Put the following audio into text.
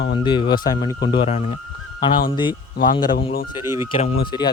வந்து விவசாயம் பண்ணி கொண்டு வரானுங்க. ஆனால் வந்து வாங்குறவங்களும் சரி விற்கிறவங்களும் சரி.